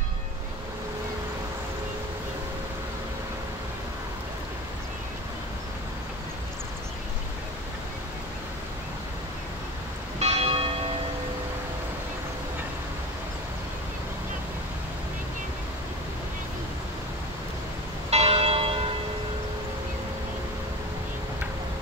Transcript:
(no speech)